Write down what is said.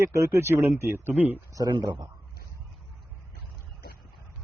एक कळकळीची विनंती आहे, तुम्ही सरेंडर व्हा.